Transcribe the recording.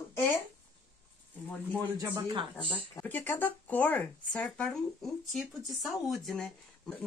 E molho de abacate. Porque cada cor serve para um tipo de saúde, né?